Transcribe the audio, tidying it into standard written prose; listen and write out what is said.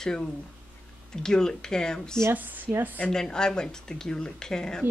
To the Gulick camps. Yes, yes. And then I went to the Gulick camps.